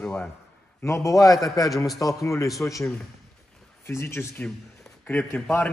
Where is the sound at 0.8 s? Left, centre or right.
Left.